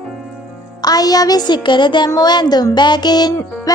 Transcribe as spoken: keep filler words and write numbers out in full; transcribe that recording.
අයියා විසිකර දැමූ ඇඳුම් බෑගයෙන්.